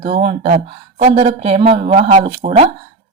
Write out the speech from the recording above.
ఉంటారు. కొందరు ప్రేమ వివాహాలు కూడా.